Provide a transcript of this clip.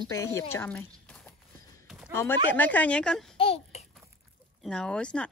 ពេលរៀបចំឯងអូមើលទៀតមើលឃើញហ៎កូន Egg. No, it's not.